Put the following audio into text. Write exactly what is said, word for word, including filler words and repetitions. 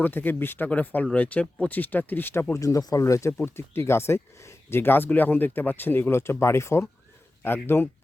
থেকে বিশটা করে ফল রয়েছে, পঁচিশটা তিরিশটা পর্যন্ত ফল রয়েছে প্রত্যেকটি গাছে। যে গাছগুলি এখন দেখতে পাচ্ছেন এগুলো হচ্ছে বারি ফোর, একদম।